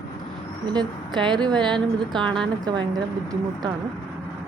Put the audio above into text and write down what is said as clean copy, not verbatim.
ഇതിൽ കയറി വരാനും ഇത് കാണാനൊക്കെ ഭയങ്കര ബുദ്ധിമുട്ടാണ്.